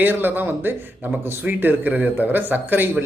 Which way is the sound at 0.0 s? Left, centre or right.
Right.